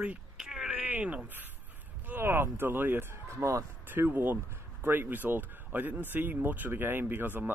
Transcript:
Get in! I'm delighted. Come on, 2-1. Great result. I didn't see much of the game because I'm